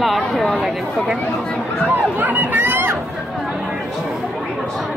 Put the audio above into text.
आत ठेवावं लागेल, पकड.